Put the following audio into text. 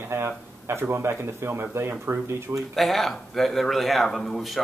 Half, after going back in the film, have they improved each week? They have. They really have. I mean, we've